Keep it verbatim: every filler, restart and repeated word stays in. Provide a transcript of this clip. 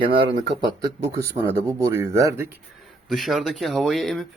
Kenarını kapattık. Bu kısmına da bu boruyu verdik. Dışarıdaki havayı emip